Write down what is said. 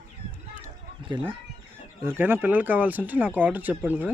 ఓకేనా? ఎవరికైనా పిల్లలు కావాల్సి ఉంటే నాకు ఆర్డర్ చెప్పండి ఫ్రెండ్స్.